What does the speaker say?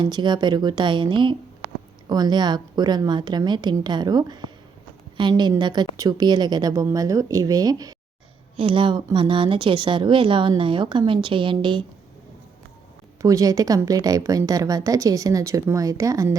మంచిగా పెరుగుతాయని ఓన్లీ ఆకుకూరలు మాత్రమే తింటారు. అండ్ ఇందాక చూపియలే కదా బొమ్మలు, ఇవే. ఎలా మా నాన్న చేశారు, ఎలా ఉన్నాయో కమెంట్ చేయండి. పూజ అయితే కంప్లీట్ అయిపోయిన తర్వాత చేసిన చురుము అయితే అందరు.